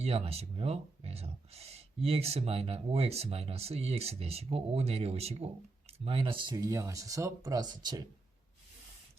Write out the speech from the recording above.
이항하시고요. 그래서 2x 마이너스 5x 마이너스 2x 되시고 5 내려오시고 마이너스 7 이항하셔서 플러스 7.